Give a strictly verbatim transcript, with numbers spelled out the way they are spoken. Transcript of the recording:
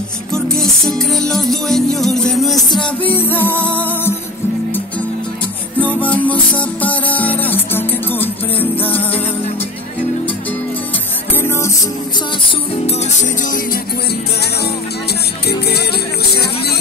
Porque se creen los dueños de nuestra vida. No vamos a parar hasta que comprendan que no sus asuntos ellos no cuentan, que queremos ser libres.